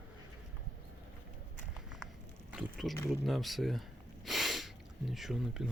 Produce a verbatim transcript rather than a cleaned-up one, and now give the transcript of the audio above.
Тут теж брудне все. Нічого не.